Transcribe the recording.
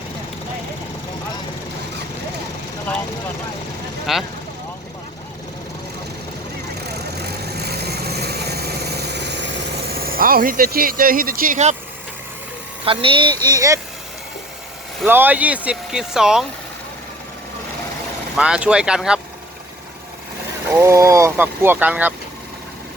ฮะ เอาฮิตาชิเจอฮิตาชิครับ คันนี้ ES 120-2 มาช่วยกันครับ โอ้ปักพวกกันครับ